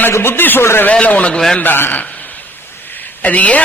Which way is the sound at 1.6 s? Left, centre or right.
Left.